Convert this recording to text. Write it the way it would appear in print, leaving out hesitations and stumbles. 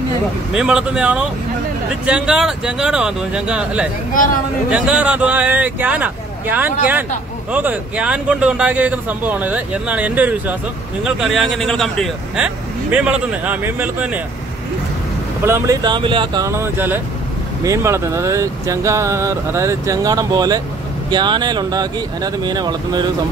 മീൻ വളർത്തുന്നതാണോ? ഇത് ചെങ്കാടമാന്ന് തോന്നുന്നു. അല്ലേ? ചെങ്കാറാന്ന് തോന്നുന്നു. ക്യാനാ, can can നോക്ക്, ക്യാൻ കൊണ്ട് ഉണ്ടാക്കിയേക്കുന്ന സംഭവമാണ് ഇത് എന്നാണ് എന്റെ ഒരു വിശ്വാസം. നിങ്ങൾക്കറിയാമെങ്കിൽ നിങ്ങൾ കമന്റ് ചെയ്യുക. മീൻ വളർത്തുന്നത്, ആ മീൻ വളർത്തുന്നത് തന്നെയാ. അപ്പോൾ നമ്മൾ ഈ ഡാമിൽ ആ കാണുന്നത് വെച്ചാൽ മീൻ വളർത്തുന്നത്, അതായത് ചെങ്കാടം പോലെ ക്യാനയിലുണ്ടാക്കി അതിനകത്ത് മീനെ വളർത്തുന്ന ഒരു സംഭവം.